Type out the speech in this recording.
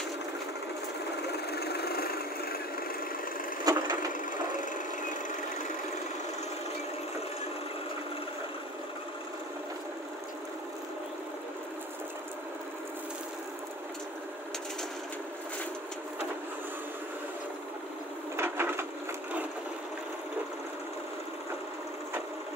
(no speech)